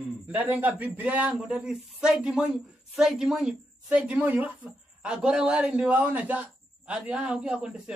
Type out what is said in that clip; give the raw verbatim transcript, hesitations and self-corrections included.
Ndatenga Biblia yangu, ndati sai demônio, sai demônio, sai demônio. Afa agora wale ndiwaona cha ati ah, o que aconteceu?